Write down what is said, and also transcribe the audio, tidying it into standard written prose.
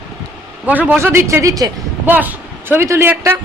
বসো বসো, দিচ্ছে দিচ্ছে, বস, ছবি তুলি একটা।